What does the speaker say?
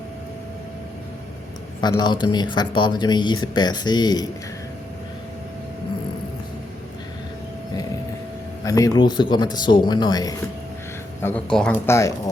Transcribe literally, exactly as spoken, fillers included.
ฟันเราจะมีฟันปลอมมันจะมี ยี่สิบแปด ซี่ อันนี้รู้สึกว่ามันจะสูงไปหน่อย แล้วก็กอข้างใต้ออก